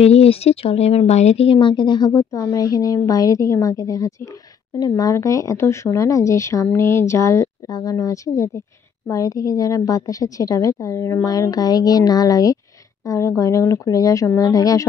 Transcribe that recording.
বেরিয়ে এসেছি, চলো এবার বাইরে থেকে মাকে দেখাবো। তো আমরা এখানে বাইরে থেকে মাকে দেখাচ্ছি। মানে মার গায়ে এত সোনা না যে সামনে জাল লাগানো আছে যাতে বাইরে থেকে যারা বাতাসা ছেটাবে তাদের মায়ের গায়ে গিয়ে না লাগে, তাহলে গয়নাগুলো খুলে যাওয়ার সম্ভাবনা থাকে। আর।